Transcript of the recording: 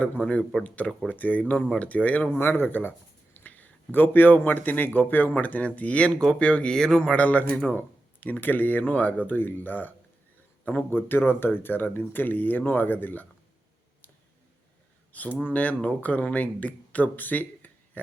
ಮನವಿ ಪತ್ರ ಕೊಡ್ತೀವೋ, ಇನ್ನೊಂದು ಮಾಡ್ತೀವೋ, ಏನೋ ಮಾಡಬೇಕಲ್ಲ. ಗೌಪ್ಯವಾಗಿ ಮಾಡ್ತೀನಿ, ಗೌಪ್ಯವಾಗಿ ಮಾಡ್ತೀನಿ ಅಂತ ಏನು ಗೌಪ್ಯವಾಗಿ ಏನೂ ಮಾಡಲ್ಲ ನೀನು. ನಿನ್ನ ಕೈಲಿ ಏನೂ ಆಗೋದು ಇಲ್ಲ. ನಮಗೆ ಗೊತ್ತಿರುವಂಥ ವಿಚಾರ, ನಿನ್ನ ಕೈಲಿ ಏನೂ ಆಗೋದಿಲ್ಲ. ಸುಮ್ಮನೆ ನೌಕರನ ಹಿಂಗೆ ದಿಕ್ಕು ತಪ್ಪಿಸಿ.